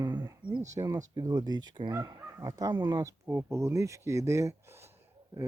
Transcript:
І все у нас під водичкою. А там у нас по полуничці йде.